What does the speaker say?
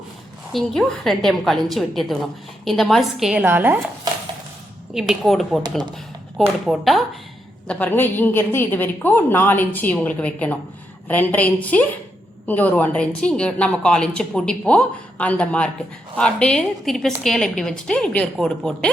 இங்கேயும் 2.75 இன்ச்சு வெட்டி எடுத்துக்கணும். இந்த மாதிரி ஸ்கேலால் இப்படி கோடு போட்டுக்கணும். கோடு போட்டால் இந்த பாருங்கள், இங்கேருந்து இது வரைக்கும் 4 இன்ச்சு இவங்களுக்கு வைக்கணும். 2.5 இன்ச்சு இங்கே, ஒரு 1.5 இன்ச்சு இங்கே, நம்ம 1/4 இன்ச்சு பிடிப்போம் அந்த மார்க்கு. அப்படியே திருப்பி ஸ்கேலை இப்படி வச்சுட்டு இப்படி ஒரு கோடு போட்டு.